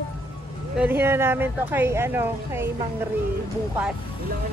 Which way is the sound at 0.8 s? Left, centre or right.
Centre.